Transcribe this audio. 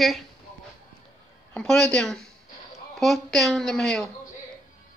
And put it down. Put down the mail.